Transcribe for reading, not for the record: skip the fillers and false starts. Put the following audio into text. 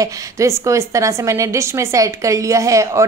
तो इसको इस तरह से मैंने डिश में सेट कर लिया है। और